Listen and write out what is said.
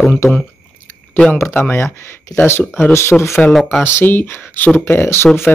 untung. Itu yang pertama ya. Kita harus survei lokasi, survei